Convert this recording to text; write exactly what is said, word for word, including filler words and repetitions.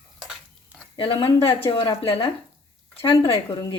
याला मंद आचेवर आपल्याला छान फ्राय करून घ्यायचं.